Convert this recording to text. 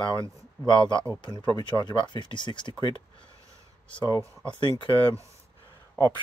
Now and weld that up, and probably charge about 50-60 quid. So I think option.